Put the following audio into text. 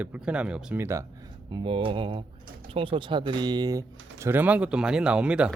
불편함이 없습니다. 뭐 청소차들이 저렴한 것도 많이 나옵니다.